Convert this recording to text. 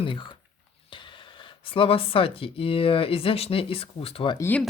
Них. Слава Саті і изящное искусство. Їм.